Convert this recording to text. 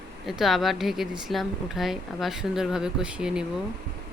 এই তো আবার ঢেকে দিছিলাম, উঠাই আবার সুন্দরভাবে কষিয়ে নেব।